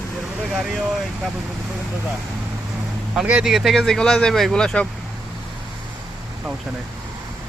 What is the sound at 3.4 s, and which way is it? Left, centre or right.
Speech, centre.